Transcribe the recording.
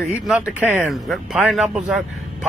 Eating out the can. Got pineapples out.